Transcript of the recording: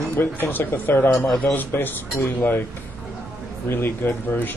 With things like the third arm, are those basically like really good versions?